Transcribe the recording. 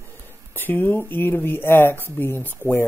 2e to the x being squared.